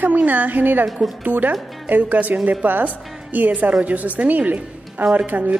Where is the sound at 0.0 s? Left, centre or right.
Right.